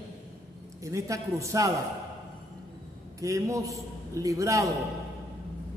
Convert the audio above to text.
En esta cruzada que hemos librado.